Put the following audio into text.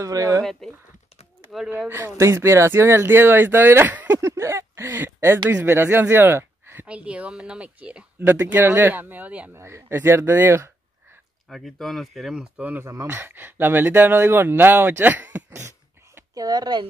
No, vete. Volví a preguntar. Tu inspiración, el Diego, ahí está, mira. Es tu inspiración, ¿sí o no? El Diego no me quiere. No te quiere el Diego. Me odia, me odia, me odia. Es cierto, Diego. Aquí todos nos queremos, todos nos amamos. La Melita no dijo nada, muchacha. Quedó.